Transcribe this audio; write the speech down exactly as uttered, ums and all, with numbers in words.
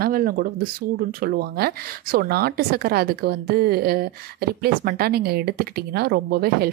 பனவெல்லம் கூட வந்து சூடுன்னு சொல்லுவாங்க. ஸோ நாட்டு சர்க்கரை அதுக்கு வந்து ரிப்ளேஸ்மெண்ட்டாக நீங்கள் எடுத்துக்கிட்டிங்கன்னா ரொம்பவே ஹெல்ப்.